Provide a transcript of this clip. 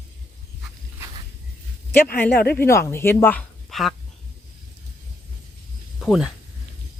เก็บให้แล้วเด้อพี่น้องนี่เห็นบ่ผัก พูดน่ะ